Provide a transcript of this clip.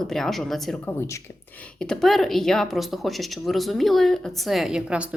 Пряжу на ці рукавички. І тепер я просто хочу, щоб ви розуміли, це якраз той